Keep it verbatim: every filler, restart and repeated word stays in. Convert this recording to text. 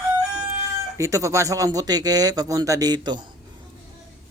Dito papasok ang butike, papunta dito.